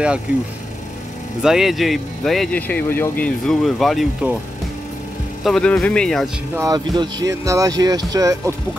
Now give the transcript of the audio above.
Jak już zajedzie się i będzie ogień z rury walił, to będziemy wymieniać. A widocznie na razie jeszcze odpukać.